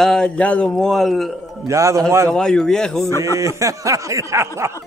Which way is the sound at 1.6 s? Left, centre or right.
Centre.